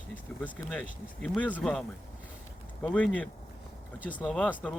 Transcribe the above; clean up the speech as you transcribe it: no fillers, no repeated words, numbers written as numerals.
У безкінечність. І ми з вами повинні ті слова старого.